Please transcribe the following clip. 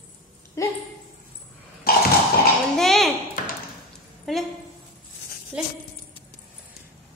ले। बोल दे। ले। ले।